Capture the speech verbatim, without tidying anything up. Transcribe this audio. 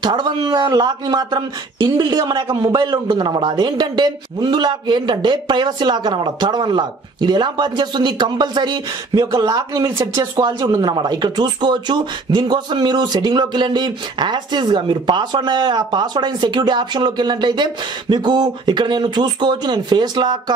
Third one lock ని మాత్రం inbuilt గా మన యొక్క మొబైల్లో ఉంటుంది అనమాట. అదేంటంటే ముందు లాక్ ఏంటంటే ప్రైవసీ లాక్ అనమాట. Third one lock ఇది ఎలా పనిచేస్తుంది, కంపల్సరీ మీ యొక్క లాక్ ని మీరు సెట్ చేసుకోవాల్సి ఉంటుంది అనమాట. ఇక్కడ చూసుకోవచ్చు. దీనికోసం మీరు సెట్టింగ్ లోకి వెళ్ళండి. యాజ్ గా మీరు password password and security option లోకి వెళ్ళినట్లయితే మీకు ఇక్కడ నేను చూసుకోవచ్చు, నేను ఫేస్ లాక్.